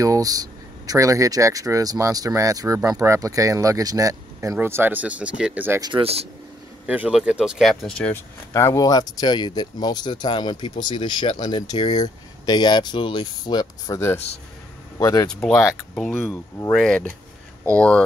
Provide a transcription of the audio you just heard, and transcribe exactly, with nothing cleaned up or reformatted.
Wheels, trailer hitch extras, monster mats, rear bumper applique, and luggage net and roadside assistance kit is extras. Here's a look at those captain's chairs. Now, I will have to tell you that most of the time when people see this Shetland interior, they absolutely flip for this. Whether it's black, blue, red, or